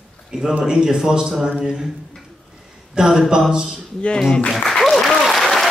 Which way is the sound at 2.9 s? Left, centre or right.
Centre.